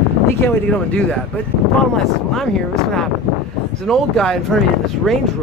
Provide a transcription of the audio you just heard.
He can't wait to get home and do that. But bottom line is, when I'm here, this is what happened. There's an old guy in front of me in this Range Rover.